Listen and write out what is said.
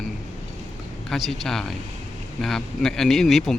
ค่าใช้จ่าย นะครับในอันนี้ผม